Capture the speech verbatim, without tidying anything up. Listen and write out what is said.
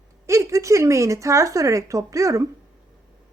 İlk üç ilmeğini ters örerek topluyorum.